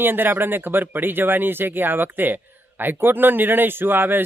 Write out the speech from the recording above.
અંદર આપણને ખબર પડી જવાની છે કે આ વખતે હાઈકોર્ટનો નિર્ણય શું આવે.